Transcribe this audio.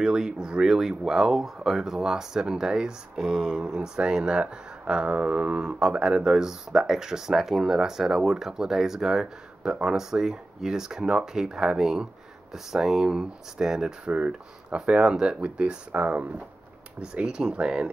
Really, really well over the last 7 days, and in saying that, I've added that extra snacking that I said I would a couple of days ago, but honestly, you just cannot keep having the same standard food. I found that with this eating plan,